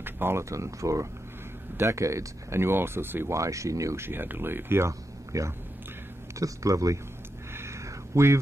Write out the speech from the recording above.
Metropolitan for decades, and you also see why she knew she had to leave. Yeah, yeah. Just lovely. We've